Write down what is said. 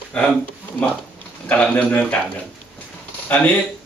นะครับมากำลังดำเนินการกัน อันนี้